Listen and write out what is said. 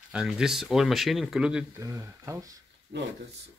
And this all machine included house? No, that's.